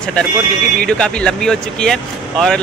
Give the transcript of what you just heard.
छतरपुर, क्योंकि वीडियो काफ़ी लंबी हो चुकी है और।